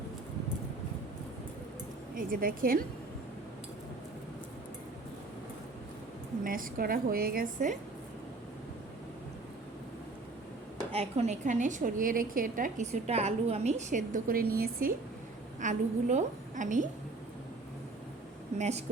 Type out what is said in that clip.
এই যে দেখেন, ম্যাশ করা হয়ে গেছে। এখন এখানে সরিয়ে রেখে এটা কিছুটা আলু আমি সেদ্ধ করে নিয়েছি। আলুগুলো আমি ম্যাশ।